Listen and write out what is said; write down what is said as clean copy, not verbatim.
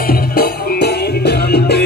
(no speech)